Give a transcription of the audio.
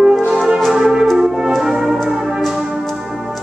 (no speech)